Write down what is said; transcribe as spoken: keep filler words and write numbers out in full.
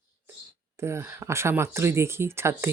তা আসা মাত্রই দেখি ছাদ থেকে।